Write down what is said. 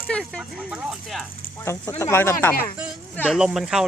มันร้อนเจ้า ต้องวางต่ำๆ เดี๋ยวลมมันเข้า